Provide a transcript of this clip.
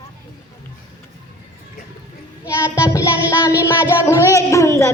हे आता पिलांना मी माझ्या गुहेत घेऊन जाते.